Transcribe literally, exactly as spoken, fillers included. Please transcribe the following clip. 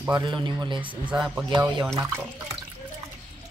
Balo ni mo Les. Unsa pagyaw-yaw nako.